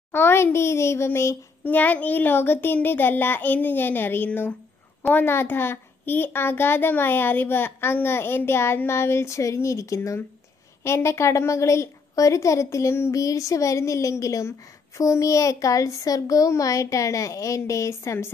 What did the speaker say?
ഓ എന്റെ ദൈവമേ, ഞാൻ ഈ ലോകത്തിന്റെതല്ല എന്ന് ഞാൻ അറിയുന്നു. ഓ നാഥ, ഈ അഗാധമായ അറിവ് അങ്ങ് എന്റെ ആത്മാവിൽ ചൊരിഞ്ഞിരിക്കുന്നു. എന്റെ കടമകളിൽ ഒരു തരത്തിലും വീഴ്ച വരുന്നില്ലെങ്കിലും ഭൂമിയേക്കാൾ സ്വർഗവുമായിട്ടാണ് എന്റെ സംസർഗം.